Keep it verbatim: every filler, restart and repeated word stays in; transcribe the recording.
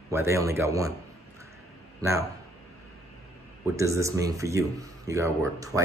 Why they only got one. Now, what does this mean for you? You gotta work twice.